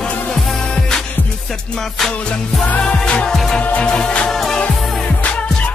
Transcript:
You set my soul on fire.